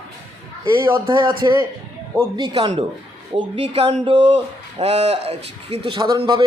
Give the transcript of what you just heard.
এই অধ্যায়ে আছে অগ্নিকাণ্ড। অগ্নিকাণ্ড কিন্তু সাধারণভাবে।